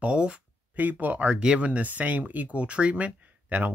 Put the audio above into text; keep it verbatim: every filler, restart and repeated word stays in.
both people are given the same equal treatment, then I'm